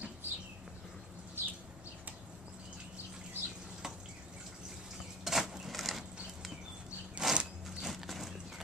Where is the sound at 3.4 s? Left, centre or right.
Right.